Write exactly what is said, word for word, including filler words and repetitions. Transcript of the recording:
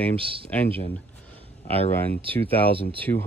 Same engine, I run two thousand two